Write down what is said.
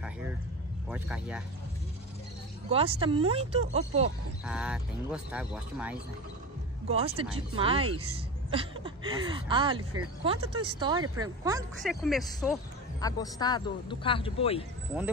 Carreiro, pode carrear. Gosta muito ou pouco? Ah, tem que gostar, gosto demais, né? Gosta demais? Alifer, conta a tua história. Quando que você começou a gostar do carro de boi? Quando